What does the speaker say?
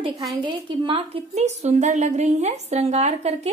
दिखाएंगे कि माँ कितनी सुंदर लग रही हैं श्रृंगार करके।